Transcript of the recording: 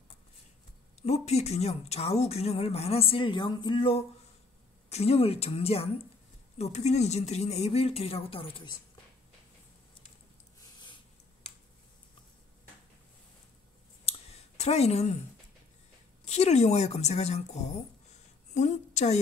높이 균형, 좌우 균형을 마이너스 1, 0, 1로 균형을 정제한 높이 균형 이진트리인 AVL tree라고 따로 되어 있습니다. Try는 키를 이용하여 검색하지 않고 문자의